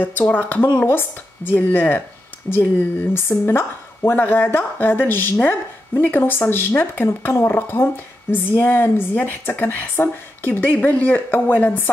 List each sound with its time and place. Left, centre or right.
0.3 s speech: left